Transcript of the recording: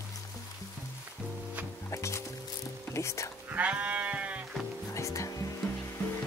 Aquí. Listo. Ahí está.